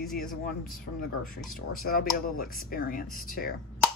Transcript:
easy as the ones from the grocery store. So that'll be a little experience too.